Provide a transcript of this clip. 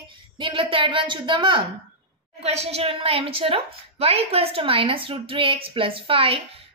దీంట్లో third one చూద్దామా? Question చూడండి మా, ఏమిచ్చారు? Y equals to minus root 3x plus 5.